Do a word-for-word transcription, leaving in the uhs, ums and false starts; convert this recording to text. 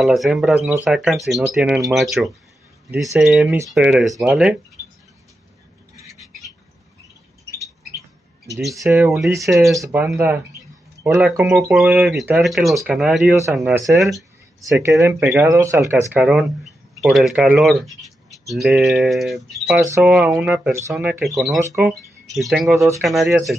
Las hembras no sacan si no tienen macho. Dice Emis Pérez, ¿vale? Dice Ulises Banda: hola, ¿cómo puedo evitar que los canarios al nacer se queden pegados al cascarón por el calor? Le pasó a una persona que conozco y tengo dos canarias.